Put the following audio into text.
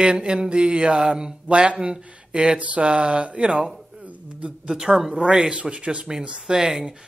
In the Latin, it's, the term res, which just means thing,